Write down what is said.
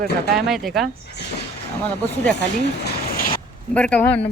बरं का, काय माहिती आहे का, आम्हाला बसू द्या खाली बरं का भावांनो.